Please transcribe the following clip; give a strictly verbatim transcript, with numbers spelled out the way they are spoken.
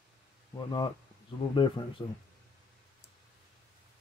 whatnot. It's a little different. So.